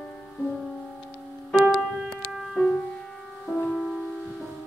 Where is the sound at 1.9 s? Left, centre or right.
Centre.